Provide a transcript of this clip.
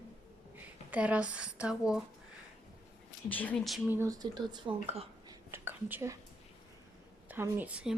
Teraz zostało 9 minut do dzwonka. Czekajcie. Tam nic nie.